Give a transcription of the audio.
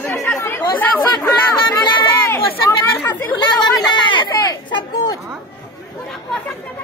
Question खुला हुआ मिला है, क्वेश्चन पेपर खुला हुआ मिला है सब कुछ।